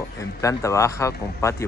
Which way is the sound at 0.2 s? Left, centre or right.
Centre.